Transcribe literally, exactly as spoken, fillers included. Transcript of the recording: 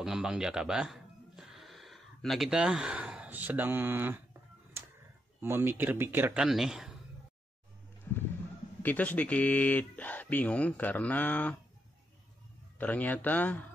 Pengembang Jakaba. Nah, kita sedang memikir-pikirkan nih. Kita sedikit bingung karena ternyata.